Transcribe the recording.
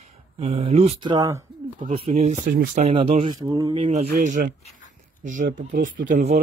lustra. Po prostu nie jesteśmy w stanie nadążyć. Miejmy nadzieję, że po prostu ten worek.